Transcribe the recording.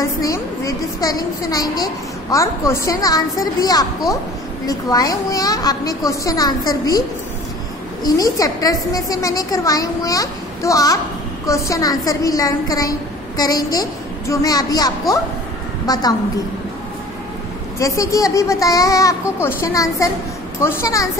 Name with spelling सुनाएंगे और question answer भी आपको लिखवाए हुए हैं। आपने क्वेश्चन आंसर भी इन्हीं चैप्टर्स में से मैंने करवाए हुए हैं, तो आप क्वेश्चन आंसर भी लर्न करेंगे जो मैं अभी आपको बताऊंगी। जैसे कि अभी बताया है आपको question answer. Question answer.